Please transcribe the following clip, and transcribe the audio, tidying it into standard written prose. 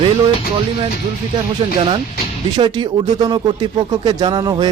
রেলওয়ের ট্রলিম্যান জুলফিকার হোসেন জানান, বিষয়টি ঊর্ধ্বতন কর্তৃপক্ষকে জানানো হয়েছে।